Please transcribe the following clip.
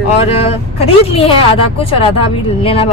और खरीद लिए हैं आधा कुछ और आधा भी लेना।